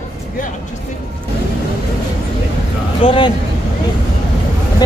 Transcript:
Goren.